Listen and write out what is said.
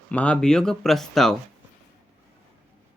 महाभियोग प्रस्ताव.